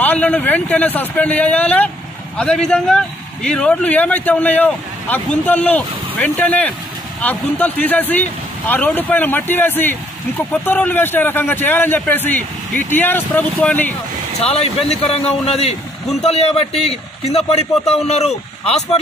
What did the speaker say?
వాళ్ళను వెంటనే సస్పెండ్ చేయాలి. అదేవిధంగా ఈ రోడ్లు ఏమైతే ఉన్నాయో ఆ గుంతలను వెంటనే ఆ గుంతలు తీసేసి ఆ రోడ్డు పైన మట్టి వేసి ఇంకో కొత్త రోడ్లు వేసే రకంగా చేయాలని చెప్పేసి ఈ టీఆర్ఎస్ ప్రభుత్వాన్ని చాలా ఇబ్బందికరంగా ఉన్నది. గుంతలు చేయబట్టి కింద పడిపోతా ఉన్నారు. హాస్పిటల్.